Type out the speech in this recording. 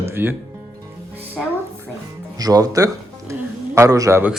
Дві. Ще оце. Жовтих, а рожевих.